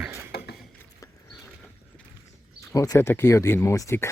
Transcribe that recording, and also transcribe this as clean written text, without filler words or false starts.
Оце такий один мостик.